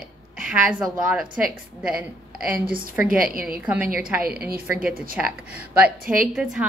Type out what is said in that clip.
has a lot of ticks, then and just forget, you know, you come in, you're tight and you forget to check. But take the time.